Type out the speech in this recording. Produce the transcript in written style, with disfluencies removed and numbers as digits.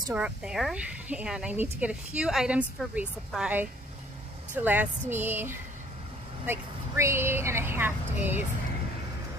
Store up there, and I need to get a few items for resupply to last me like 3.5 days.